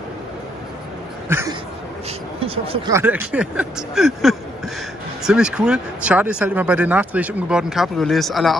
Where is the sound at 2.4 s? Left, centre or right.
Right.